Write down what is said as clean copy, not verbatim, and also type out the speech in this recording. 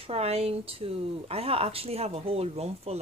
I actually have a whole room full